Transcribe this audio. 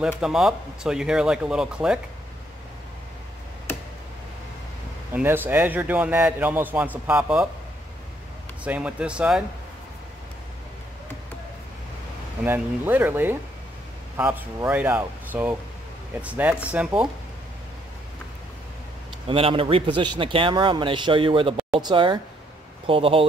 Lift them up until you hear like a little click. And this, as you're doing that, it almost wants to pop up. Same with this side. And then literally pops right out. So it's that simple. And then I'm going to reposition the camera. I'm going to show you where the bolts are. Pull the whole